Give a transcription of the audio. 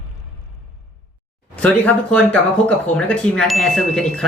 สวัสดีครับทุกคนกลับมาพบกับผมและก็ทีมงาน Air Service กันอีกค